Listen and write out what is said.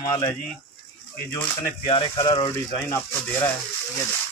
माल है जी कि जो इतने प्यारे कलर और डिज़ाइन आपको दे रहा है, ठीक है।